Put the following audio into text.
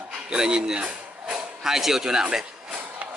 Cái này nhìn hai chiều chiều nào cũng đẹp.